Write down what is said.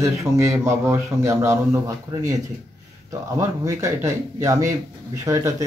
সঙ্গে মা বাবার সঙ্গে আমরা আনন্দ ভাগ করে নিয়েছি। তো আমার ভূমিকা এটাই যে আমি বিষয়টাতে।